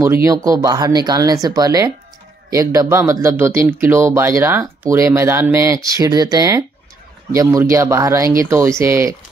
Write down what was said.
मुर्गियों को बाहर निकालने से पहले एक डब्बा मतलब 2-3 किलो बाजरा पूरे मैदान में छींट देते हैं। जब मुर्गियां बाहर आएंगी तो इसे।